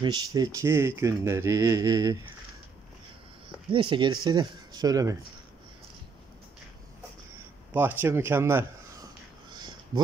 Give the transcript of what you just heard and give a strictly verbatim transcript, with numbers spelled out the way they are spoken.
Geçmişteki günleri. Neyse, gerisini söylemeyeyim. Bahçe mükemmel.